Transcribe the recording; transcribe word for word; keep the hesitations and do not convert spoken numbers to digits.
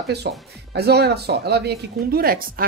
Pessoal? Mas olha só, ela vem aqui com um durex.